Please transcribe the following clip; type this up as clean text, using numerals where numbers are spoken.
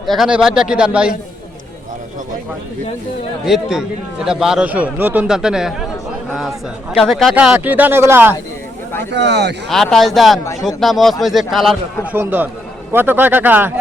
এখানে বাইরটা কি দান ভাই? ভিত্তি এটা 1200, নতুন ধান তাই না? আচ্ছা কাছে কাকা কি ধান এগুলা? 28 ধান, শুকনা মশ মধ্যে কালার খুব সুন্দর। কত কয় কাকা?